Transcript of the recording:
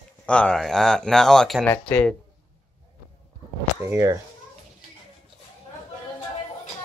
Alright, now I connected to here.